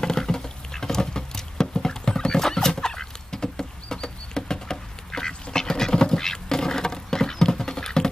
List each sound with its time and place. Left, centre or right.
0.0 s patter: left
2.7 s fowl: left